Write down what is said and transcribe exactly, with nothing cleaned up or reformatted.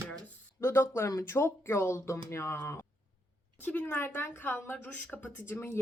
Dudaklarımı çok yoldum ya. iki binlerden kalma ruj kapatıcımın.